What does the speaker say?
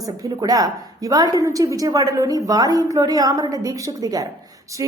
సభ్యులు కూడా ఇవాల్టి నుంచి విజయవాడలోని వారి ఇంట్లోనే ఆమరణ దీక్షకు దిగారు. శ్రీ